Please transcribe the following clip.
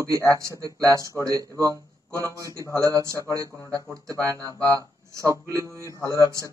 একসাথে ক্ল্যাশ করে এবং কোনো মুভিটি ভালো ব্যবসা করে, কোনোটা করতে পারে না, বা সবগুলি মুভি ভালো ব্যবসা।